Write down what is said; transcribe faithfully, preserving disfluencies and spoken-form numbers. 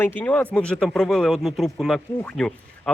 Маленький нюанс, ми вже там провели одну трубку на кухню.